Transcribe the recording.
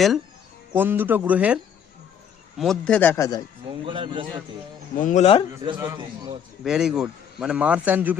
কোন দুটো গ্রহের মধ্যে দেখা যায়? মঙ্গল আর বৃহস্পতি। মঙ্গল আর বৃহস্পতি। ভেরি গুড, মানে মার্স অ্যান্ড।